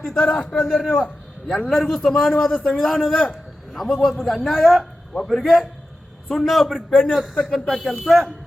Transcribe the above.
ರಾಷ್ಟ್ರ ಅಂದ್ರೆ ನೀವು ಎಲ್ಲರಿಗೂ ಸಮಾನವಾದ ಸಂವಿಧಾನದ. ನಮಗೊಬ್ರಿಗೆ ಅನ್ಯಾಯ, ಒಬ್ಬರಿಗೆ ಸುಣ್ಣ, ಒಬ್ರಿಗೆ ಬೆಣ್ಣೆ ಹತ್ತಕ್ಕಂಥ ಕೆಲಸ.